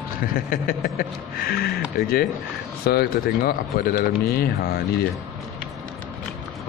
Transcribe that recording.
Okay, so kita tengok apa ada dalam ni. Ha, ni dia.